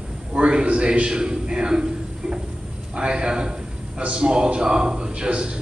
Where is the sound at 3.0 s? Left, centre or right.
Right.